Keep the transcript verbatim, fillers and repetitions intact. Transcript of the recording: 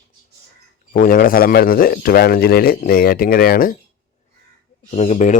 അപ്പോൾ ഞങ്ങളുടെ സ്ഥലം വരുന്നത് ട്രിവാൻഡ്രം ജില്ലയിലെ നെയ്യാറ്റിൻകരയാണ്. അപ്പോൾ നിങ്ങൾക്ക് ബേഡ്.